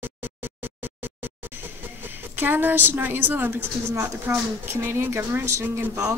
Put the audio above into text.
Canada should not use the Olympics because it's not their problem. The Canadian government shouldn't get involved.